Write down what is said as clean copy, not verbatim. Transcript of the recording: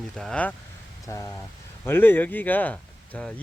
자, 원래 여기가 자,